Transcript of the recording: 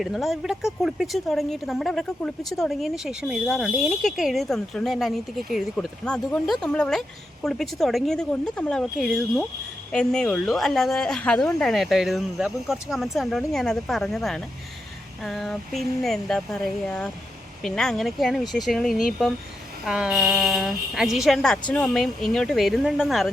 എഴുതുന്നുള്ളൂ. ഇവിടെയൊക്കെ കുളിപ്പിച്ച് തുടങ്ങിയിട്ട്, നമ്മുടെ ഇവിടെയൊക്കെ കുളിപ്പിച്ച് തുടങ്ങിയതിന് ശേഷം എഴുതാറുണ്ട്. എനിക്കൊക്കെ എഴുതി തന്നിട്ടുണ്ട്, എന്റെ അനിയത്തിക്കൊക്കെ എഴുതി കൊടുത്തിട്ടുണ്ട്. അതുകൊണ്ട് നമ്മളവളെ കുളിപ്പിച്ച് തുടങ്ങിയത് കൊണ്ട് നമ്മളവൾക്ക് എഴുതുന്നു എന്നേ ഉള്ളൂ, അല്ലാതെ അതുകൊണ്ടാണ് കേട്ടോ എഴുതുന്നത്. അപ്പം കുറച്ച് കമൻസ് കണ്ടുകൊണ്ട് ഞാനത് പറഞ്ഞതാണ്. പിന്നെ എന്താ പറയുക, പിന്നെ അങ്ങനെയൊക്കെയാണ് വിശേഷങ്ങൾ. ഇനിയിപ്പം അജീഷേന്റെ അച്ഛനും അമ്മയും ഇങ്ങോട്ട് വരുന്നുണ്ടെന്ന് അറിഞ്ഞു.